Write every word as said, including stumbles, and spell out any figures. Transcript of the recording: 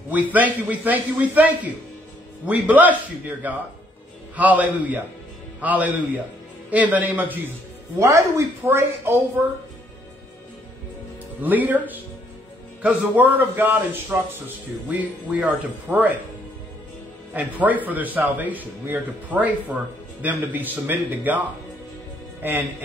We thank you, we thank you, we thank you. We bless you, dear God. Hallelujah. Hallelujah. In the name of Jesus. Why do we pray over leaders? Because the Word of God instructs us to. We, we are to pray and pray for their salvation. We are to pray for them to be submitted to God. And,